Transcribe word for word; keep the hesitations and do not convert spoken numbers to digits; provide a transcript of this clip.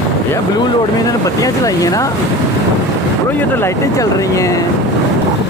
यार blue load में इन्होंने बत्तियाँ चलाई हैं ना ब्रो, ये तो लाइटें चल रही हैं।